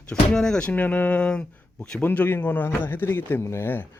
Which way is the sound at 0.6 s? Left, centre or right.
Left.